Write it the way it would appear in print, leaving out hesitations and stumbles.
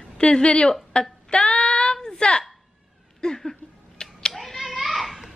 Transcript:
This video a thumbs up.